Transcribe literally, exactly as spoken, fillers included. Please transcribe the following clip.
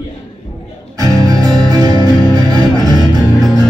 (no speech)